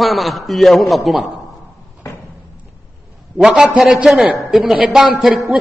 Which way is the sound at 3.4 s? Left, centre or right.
Centre.